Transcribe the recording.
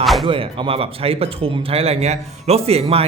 ด้วยอะเอามาแบบใช้ประชุมใช้อะไรเงี้ยแล้วเสียงไม